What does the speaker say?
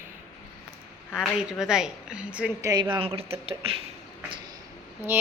6:20ആയി, 5 മിനിറ്റായി ബാങ്ക് കൊടുത്തിട്ട്. ഇനി.